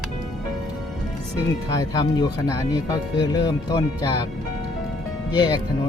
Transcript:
ซึ่งถ่ายทำอยู่ขณะนี้ก็คือเริ่มต้นจาก แยกถนน